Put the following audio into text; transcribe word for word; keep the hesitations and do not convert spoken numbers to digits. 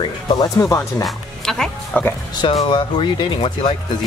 But let's move on to now. Okay. Okay, so uh, who are you dating? What's he like? Does he